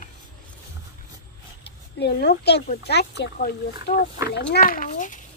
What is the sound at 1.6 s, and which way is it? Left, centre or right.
A child's voice, left.